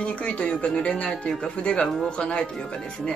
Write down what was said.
にくいというか、濡れないというか、筆が動かないというかですね。